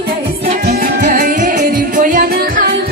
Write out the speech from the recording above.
Că ieri în Poiana.